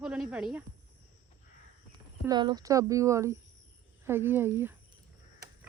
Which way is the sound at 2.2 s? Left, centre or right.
Centre.